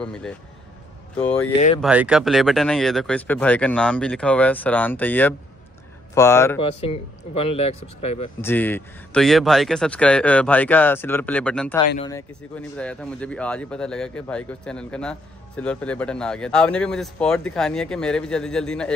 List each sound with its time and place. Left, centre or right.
0.0 s speech: centre
6.7 s speech: left
8.4 s speech: centre